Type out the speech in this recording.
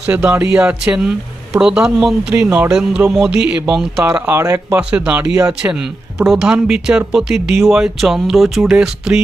দাঁড়িয়ে আছেন প্রধানমন্ত্রী নরেন্দ্র মোদী এবং তার আর এক পাশে দাঁড়িয়ে আছেন প্রধান বিচারপতি ডিওয়াই চন্দ্রচূড়ের স্ত্রী।